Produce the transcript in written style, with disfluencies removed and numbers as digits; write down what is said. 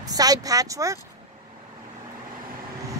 Side patchwork.